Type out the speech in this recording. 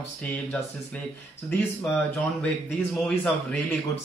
Steel, Justice League. So these John Wick, these movies have really good.